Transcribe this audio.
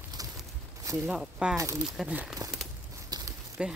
สิเลาะป่าอีกกันนะ ไป